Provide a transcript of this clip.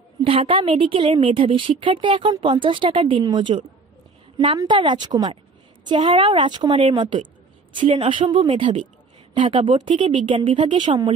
ঢাকা মেডিকেলের মেধাবী শিক্ষার্থী এখন 50 টাকার দিনমজুর। নাম তার রাজকুমার, চেহারাও রাজকুমারের মতোই। ছিলেন অসম্ভব মেধাবী। ঢাকা বোর্ড থেকে বিজ্ঞান বিভাগে।